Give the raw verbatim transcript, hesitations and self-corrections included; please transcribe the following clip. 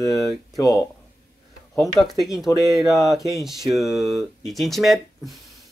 今日、本格的にトレーラー研修いちにちめ。